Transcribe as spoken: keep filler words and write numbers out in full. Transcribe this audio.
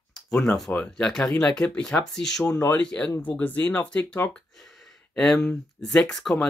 Wundervoll. Ja, Carina Kipp, ich habe sie schon neulich irgendwo gesehen auf TikTok. Ähm, sechs Komma